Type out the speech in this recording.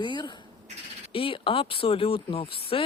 І абсолютно все.